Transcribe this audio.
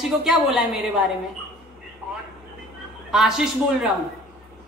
को क्या बोला है मेरे बारे में? आशीष बोल रहा हूँ।